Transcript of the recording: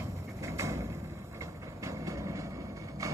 (no speech)